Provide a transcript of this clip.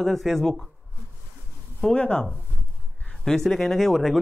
Facebook, हो गया काम। तो इसलिए कहीं ना कहीं वो रेगुलर।